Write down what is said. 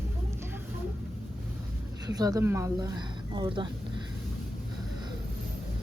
Susadım vallahi oradan.